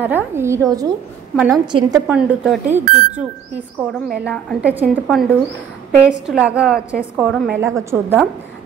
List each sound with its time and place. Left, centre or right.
0.0 s a woman's voice: centre
1.3 s a woman's voice: centre
1.7 s a woman's voice: centre
2.0 s a woman's voice: centre
3.8 s a woman's voice: centre